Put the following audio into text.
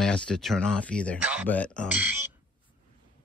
Has to turn off either, but.